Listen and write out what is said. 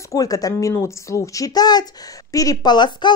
Сколько там минут вслух читать, переполоскал.